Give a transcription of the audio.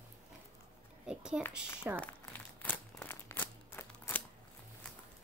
It can't shut.